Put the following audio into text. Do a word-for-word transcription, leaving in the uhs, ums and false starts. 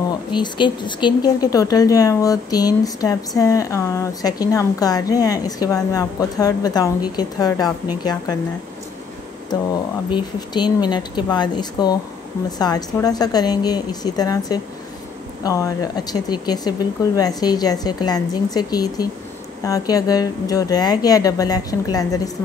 इसके skin care के total जो हैं वो तीन स्टेप्स हैं। सेकंड हम कर रहे हैं, इसके बाद मैं आपको थर्ड बताऊंगी कि थर्ड आपने क्या करना है। तो अभी फिफ्टीन मिनट के बाद इसको मसाज थोड़ा सा करेंगे इसी तरह से और अच्छे तरीके से, बिल्कुल वैसे ही जैसे क्लेंजिंग से की थी, ताकि अगर जो रह गया double action cleanser इस्तेमाल।